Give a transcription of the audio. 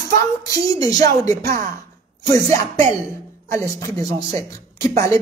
Femme qui, déjà au départ, faisait appel à l'esprit des ancêtres, qui parlait.